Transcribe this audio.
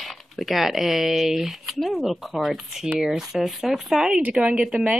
We got some other little cards here. So it's so exciting to go and get the mail.